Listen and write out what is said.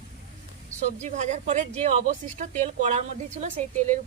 সবজি ভাজার পরে যে অবশিষ্ট তেল কড়ার মধ্যে ছিল সেই তেলের।